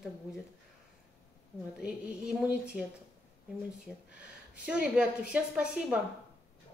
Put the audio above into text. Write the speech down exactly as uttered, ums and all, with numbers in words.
Это будет. Вот. И, и, и иммунитет. Иммунитет. Все, ребятки, всем спасибо.